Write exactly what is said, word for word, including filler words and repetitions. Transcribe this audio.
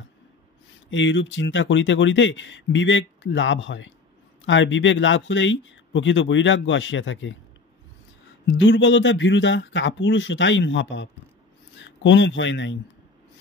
এইরূপ চিন্তা করিতে করিতে বিবেক লাভ হয়, আর বিবেক লাভ হলেই প্রকৃত বৈরাগ্য আসিয়া থাকে। দুর্বলতা, ভীরুতা, কাপুরুষতাই মহাপাপ, কোনো ভয় নাই।